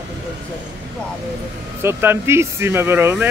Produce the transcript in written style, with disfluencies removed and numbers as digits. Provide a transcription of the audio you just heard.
Sono tantissime però, non è.